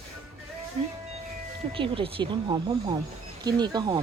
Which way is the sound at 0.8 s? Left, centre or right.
Right.